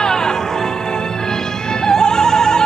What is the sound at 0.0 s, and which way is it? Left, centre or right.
Music, left.